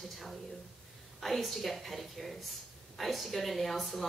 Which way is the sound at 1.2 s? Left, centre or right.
Centre.